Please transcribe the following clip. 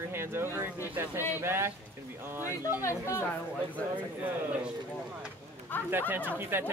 Your hands over, keep that tension back. It's gonna be on you. Keep that tension, keep that tension.